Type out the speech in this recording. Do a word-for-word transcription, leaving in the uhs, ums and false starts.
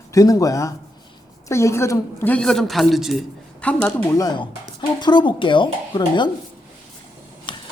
되는 거야. 그러니까 얘기가 좀 얘기가 좀 다르지. 답 나도 몰라요. 한번 풀어볼게요. 그러면.